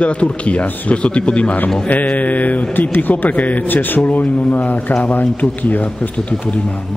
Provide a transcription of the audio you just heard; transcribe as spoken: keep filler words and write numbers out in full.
Della Turchia, sì. Questo tipo di marmo? È tipico perché c'è solo in una cava in Turchia questo tipo di marmo.